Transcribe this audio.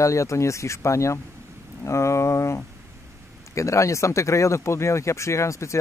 To nie jest Hiszpania. Generalnie z tamtych rejonów południowych ja przyjechałem specjalnie.